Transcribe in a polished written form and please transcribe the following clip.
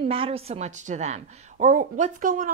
Matter so much to them? Or what's going